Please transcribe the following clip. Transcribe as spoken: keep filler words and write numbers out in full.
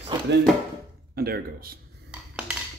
Slip it in, and there it goes.